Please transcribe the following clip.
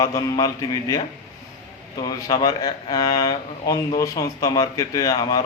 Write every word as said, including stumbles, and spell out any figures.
বাদন মাল্টিমিডিয়া। তো সাভার অন্ধ সংস্থা মার্কেটে আমার।